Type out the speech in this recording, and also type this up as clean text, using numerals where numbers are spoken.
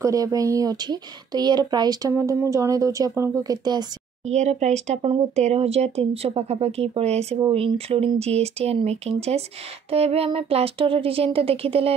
କରିବା ପାଇଁ ହିଁ ଅଛି। ତ ୟାର ପ୍ରାଇସ୍ଟା ମଧ୍ୟ ମୁଁ ଜଣାଇ ଦେଉଛି ଆପଣଙ୍କୁ କେତେ ଆସିବ। ୟାର ପ୍ରାଇସ୍ଟା ଆପଣଙ୍କୁ 13,300 ପାଖାପାଖି ପଳେଇ ଆସିବ, including GST and making charge. ତ ଏବେ ଆମେ ପ୍ଲାଷ୍ଟର ଡିଜାଇନ୍ ତ ଦେଖିଦେଲେ।